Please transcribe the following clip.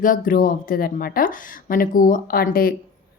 Grow అవుతుంది అనమాట మనకు. అంటే.